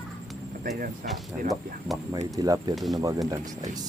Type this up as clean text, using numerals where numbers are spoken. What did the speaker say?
Patay lang sa Yan, tilapia. Bak may tilapia doon na magandang size.